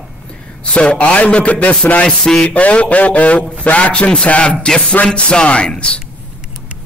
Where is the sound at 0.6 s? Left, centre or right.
Left.